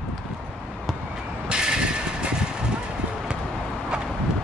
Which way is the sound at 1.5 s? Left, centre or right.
Centre.